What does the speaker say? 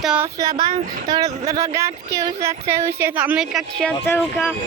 To szlaban, to rogatki już zaczęły się zamykać, światełka.